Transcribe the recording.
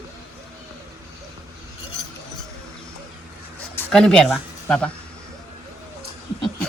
કનું પહેરવા બાપા?